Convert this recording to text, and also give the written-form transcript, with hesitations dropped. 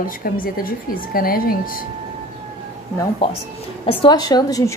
De camiseta de física, né, gente? Não posso. Mas tô achando, gente,